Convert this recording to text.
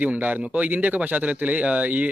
ഉണ്ടായിരുന്നു. അപ്പോൾ ഇതിന്റെയൊക്കെ പശ്ചാത്തലത്തിൽ ഈ